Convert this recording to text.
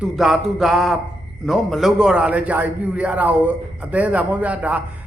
သူတာနော်မလုတ်တော့တာလဲကြာပြီပြူရအဲ့ဒါကိုအသေးသာပေါ့ဗျာဒါ။